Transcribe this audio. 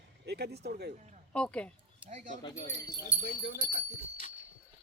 एखादीच तोड काय. ओके.